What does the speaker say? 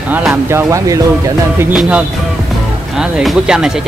Đó, làm cho quán Bilu trở nên thiên nhiên hơn. Đó, thì bức tranh này sẽ.